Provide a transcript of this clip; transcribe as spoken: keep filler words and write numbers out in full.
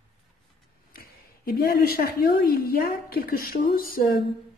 Eh bien, le chariot, il y a quelque chose.